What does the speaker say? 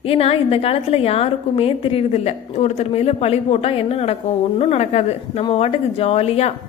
ஏன்னா இந்த காலத்தில் யாருக்குமே தெரியறதில்ல. ஒருத்தர் மேலே பழி போட்டால் என்ன நடக்கும்? ஒன்றும் நடக்காது. நம்ம வாட்டுக்கு ஜாலியாக.